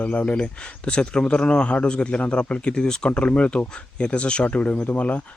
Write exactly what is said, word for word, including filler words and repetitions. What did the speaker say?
लावलेले आहे. तर शेतकरी मित्रांनो, हा डोस घेतल्यानंतर आपल्याला किती दिवस कंट्रोल मिळतो या त्याचा शॉर्ट व्हिडिओ मी तुम्हाला.